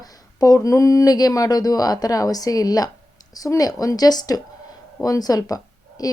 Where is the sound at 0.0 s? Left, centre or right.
Left.